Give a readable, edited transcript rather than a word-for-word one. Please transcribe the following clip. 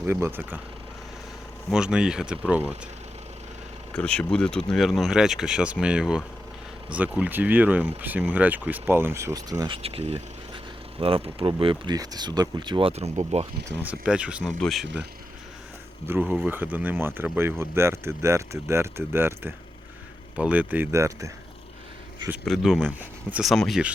Глиба така. Можна їхати пробувати. Коротше, буде тут, мабуть, гречка. Зараз ми його закультивіруємо, посіємо гречку і спалимо все остальне, що тільки є. Зараз попробую приїхати сюди культиватором бабахнути. У нас опять щось на дощ іде. Другого виходу нема. Треба його дерти, дерти, дерти, дерти. Палити і дерти. Щось придумаємо. Ну, це саме гірше.